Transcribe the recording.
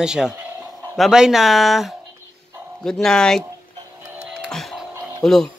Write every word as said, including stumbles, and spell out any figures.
Na siya. Bye-bye na. Good night. Ulo.